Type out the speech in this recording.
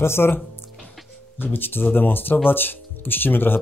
Kompresor, żeby Ci to zademonstrować, puścimy trochę.